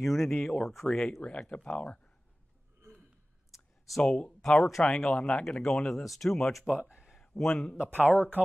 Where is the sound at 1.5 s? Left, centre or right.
Left.